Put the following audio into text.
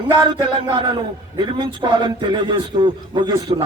బంగారు తెలంగాణను నిర్మించుకోవాలని తెలియజేస్తూ ముగిస్తున్నా.